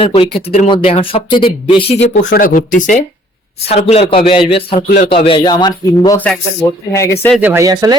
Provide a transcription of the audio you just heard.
পরীক্ষার্থীদের মধ্যে এখন সবচেয়ে বেশি যে প্রশ্নটা ঘুরতেছে, সার্কুলার কবে আসবে, সার্কুলার কবে আসবে। আমার ইনবক্স একবার ভর্তি হয়ে গেছে যে ভাই আসলে।